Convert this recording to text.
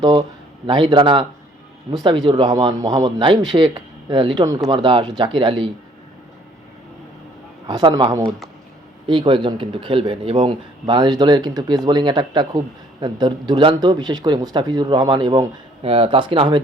নাহিদ রানা, মুস্তাফিজুর রহমান, মোহাম্মদ নাইম শেখ, লিটন কুমার দাস, জাকির আলী, হাসান মাহমুদ, এই কয়েকজন কিন্তু খেলবেন। এবং বাংলাদেশ দলের কিন্তু পেস বোলিং অ্যাটাকটা খুব দুর্দান্ত, বিশেষ করে মুস্তাফিজুর রহমান এবং তাসকিন আহমেদ।